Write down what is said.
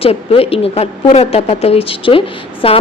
Step இங்கே கற்பூரத்தை பற்ற வச்சுட்டு.